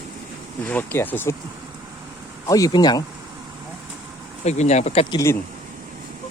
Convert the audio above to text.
นี่ว่าแก่สุดๆ เอาอีกเป็นหยัง เอาอีกเป็นหยังไปกัดกินลิ้น